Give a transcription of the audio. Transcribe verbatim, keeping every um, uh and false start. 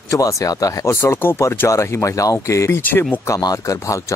Activa से आता है और सड़कों पर जा रही महिलाओं के पीछे मुक्का मारकर भाग जाता।